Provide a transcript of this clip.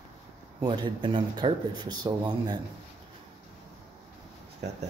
What had been on the carpet for so long that it's got that.